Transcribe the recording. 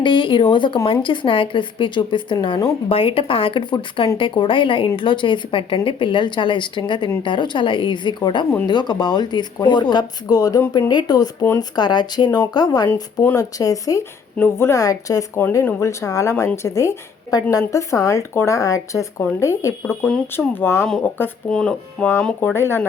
ఈరోజు ఒక మంచి స్నాక్ రెసిపీ చూపిస్తున్నాను. బయట ప్యాకెట్ ఫుడ్స్ కంటే కూడా ఇలా ఇంట్లో చేసి పెట్టండి, పిల్లలు చాలా ఇష్టంగా తింటారు. చాలా ఈజీ కూడా. ముందుగా ఒక బౌల్ తీసుకొని 4 కప్స్ గోధుమ పిండి, 2 స్పూన్స్ కరాచీ నూక, 1 స్పూన్ వచ్చేసి నువ్వులు యాడ్ చేసుకోండి. నువ్వులు చాలా మంచిది. పడినంత సాల్ట్ కూడా యాడ్ చేసుకోండి. ఇప్పుడు కొంచెం వాము, ఒక స్పూను వాము కూడా ఇలా.